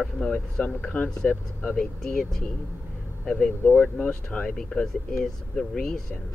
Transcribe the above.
Familiar with some concept of a deity, of a Lord Most High, because it is the reason.